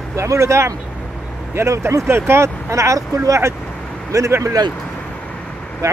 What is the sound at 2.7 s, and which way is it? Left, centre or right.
Speech, right.